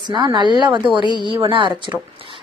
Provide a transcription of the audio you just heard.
நல்லா வந்து ஒரே ஈவனாக அரைச்சிரும்.